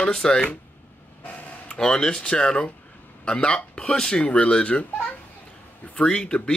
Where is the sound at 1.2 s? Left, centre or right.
Left.